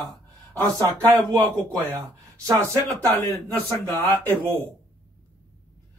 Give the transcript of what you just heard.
A sa kaya vua ko koya, sa sega tale na saqa e vo.